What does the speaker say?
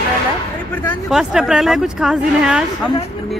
1 अप्रैल है, कुछ खास दिन है आज। हम।